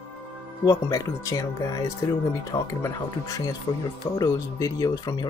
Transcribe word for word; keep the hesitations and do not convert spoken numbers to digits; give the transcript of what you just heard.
Welcome back to the channel, guys. Today we're gonna be talking about how to transfer your photos, videos from your